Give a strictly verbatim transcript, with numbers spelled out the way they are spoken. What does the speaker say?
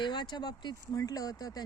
देवाच्या बाबतीत म्हटलं तर.